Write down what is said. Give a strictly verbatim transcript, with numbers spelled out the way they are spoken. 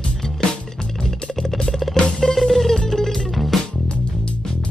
(no speech)